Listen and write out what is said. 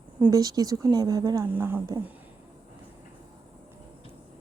বেশ কিছুক্ষণ এভাবে রান্না হবে।